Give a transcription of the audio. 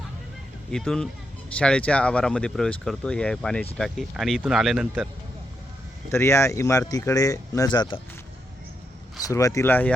इथून शाळेच्या आवारामध्ये प्रवेश करतो. ही आहे पाण्याची टाकी आणि इथून आल्यानंतर तर या इमारतीकडे न जाता सुरुवातीला या.